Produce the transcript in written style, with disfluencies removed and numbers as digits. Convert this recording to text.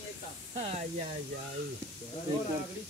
Ay, ay, ay.